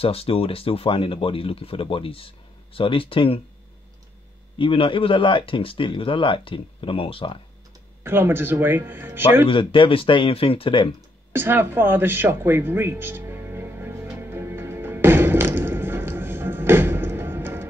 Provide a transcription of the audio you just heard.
They're still finding the bodies, looking for the bodies. So this thing, even though it was a light thing still, it was a light thing for the Most High. Kilometers away, but it was a devastating thing to them. How far the shockwave reached.